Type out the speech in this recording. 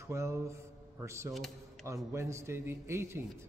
12 or so on Wednesday the 18th.